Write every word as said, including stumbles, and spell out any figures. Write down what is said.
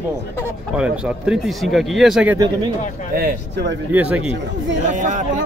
Olha, pessoal, trinta e cinco aqui. E esse aqui é teu também? É. E esse aqui?